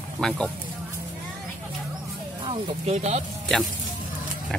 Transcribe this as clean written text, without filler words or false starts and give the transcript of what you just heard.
Măng cụt. Cục chưa tới. Chanh.